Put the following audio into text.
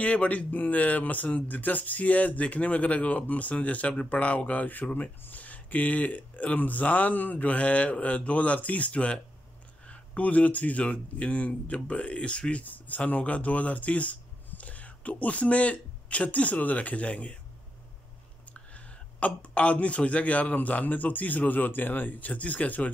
ये बड़ी मसलन दिलचस्प सी है देखने में। अगर मसलन जैसे आपने पढ़ा होगा शुरू में कि रमज़ान जो है 2030 जो है 2030, यानी जब ईस्वी सन होगा 2030, तो उसमें 36 रोज़े रखे जाएंगे। अब आदमी सोचता है कि यार रमज़ान में तो 30 रोज़े होते हैं ना, 36 कैसे हो?